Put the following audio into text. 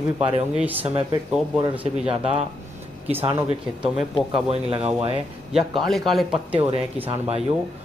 भी पा रहे होंगे इस समय पे टॉप बोरर से भी ज़्यादा किसानों के खेतों में पोका बोइंग लगा हुआ है या काले काले पत्ते हो रहे हैं किसान भाइयों।